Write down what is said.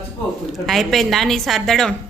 అయిపోయిందా నీ సర్దడం?